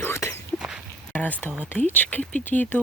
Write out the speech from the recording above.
Люди. Зараз до водички підійду.